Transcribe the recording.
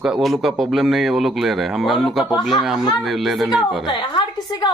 वो लोग का प्रॉब्लम नहीं है, वो लोग ले रहे हैं। हम लोग का प्रॉब्लम है, हम लोग लेने नहीं पा रहे। हर किसी का।